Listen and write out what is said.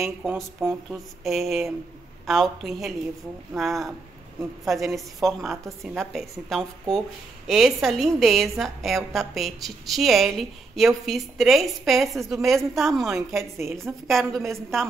Com os pontos alto em relevo, fazendo esse formato assim da peça. Então, ficou essa lindeza, é o tapete Tielle, e eu fiz três peças do mesmo tamanho, quer dizer, eles não ficaram do mesmo tamanho.